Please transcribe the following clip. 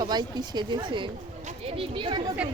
সবাই কি সেজেছে।